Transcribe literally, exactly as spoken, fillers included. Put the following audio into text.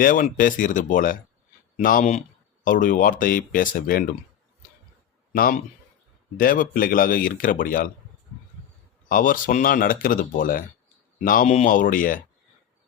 தேவன் பேசுகிறது போல நாமும் அவருடைய வார்த்தையை பேச வேண்டும். நாம் தேவ பிள்ளைகளாக இருக்கிறபடியால் அவர் சொன்னால் நடக்கிறது போல நாமும் அவருடைய.